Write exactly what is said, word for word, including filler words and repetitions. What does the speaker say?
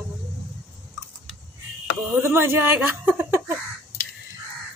बहुत मजा आएगा।